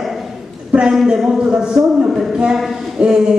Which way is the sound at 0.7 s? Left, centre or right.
Centre.